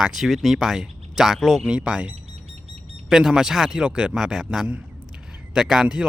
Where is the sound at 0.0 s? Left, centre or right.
Centre.